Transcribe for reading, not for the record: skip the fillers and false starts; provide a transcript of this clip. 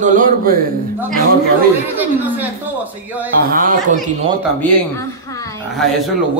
Dolor, pues, mejor todavía. No se detuvo, siguió ella. Ajá, continuó también. Ajá, eso es lo bueno.